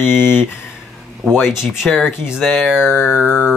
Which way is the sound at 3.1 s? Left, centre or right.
Centre.